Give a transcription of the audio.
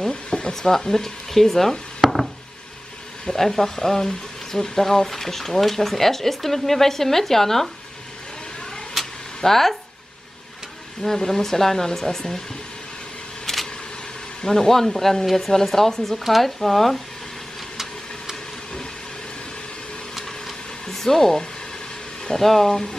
Und zwar mit Käse. Wird einfach so darauf gestreut. Ich weiß nicht, Ash, isst du mit mir welche mit, Jana? Was? Na gut, dann muss ich alleine alles essen. Meine Ohren brennen jetzt, weil es draußen so kalt war. So. Tada.